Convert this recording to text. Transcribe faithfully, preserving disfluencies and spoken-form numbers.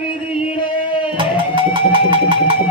வீதியிலே.